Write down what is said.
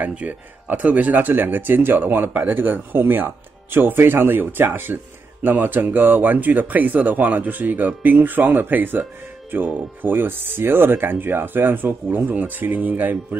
感觉啊，特别是它这两个尖角的话呢，摆在这个后面啊，就非常的有架势。那么整个玩具的配色的话呢，就是一个冰霜的配色，就颇有邪恶的感觉啊。虽然说古龙种的麒麟应该不是。